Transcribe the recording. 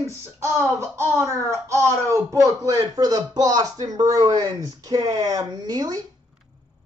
Of Honor auto booklet for the Boston Bruins, Cam Neely.